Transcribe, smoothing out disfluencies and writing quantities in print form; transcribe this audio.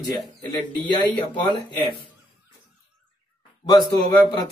એટલે D I upon F. બસ, તો હવે.